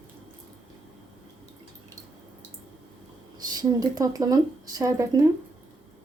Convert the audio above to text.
Şimdi tatlımın şerbetini.